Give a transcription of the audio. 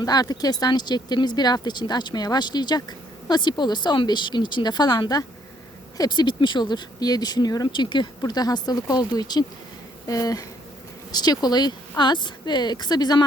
Artık kestane çiçeklerimiz bir hafta içinde açmaya başlayacak. Nasip olursa 15 gün içinde falan da hepsi bitmiş olur diye düşünüyorum. Çünkü burada hastalık olduğu için çiçek olayı az ve kısa bir zaman.